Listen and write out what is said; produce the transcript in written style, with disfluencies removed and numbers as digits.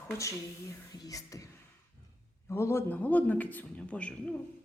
Хоче її їсти. Голодна, голодна кицюня, боже, ну.